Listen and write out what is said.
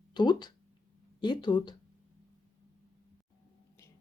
Тут і тут.